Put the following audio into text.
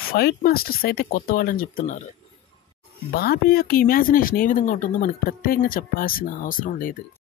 Fight masters అయితే కొత్త వాళ్ళని చెప్తున్నారు. బాబీ యొక్క ఇమాజినేషన్ ఏ విధంగా ఉంటుందో మనకు ప్రత్యేకంగా చెప్పాల్సిన అవసరం లేదు.